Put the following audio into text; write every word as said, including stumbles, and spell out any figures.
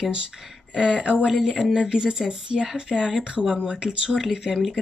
يمكنش. آه، اولا لأن الفيزا تاع السياحة فيها غير ثلاثة mois، ثلاثة شهور اللي فيها ملي.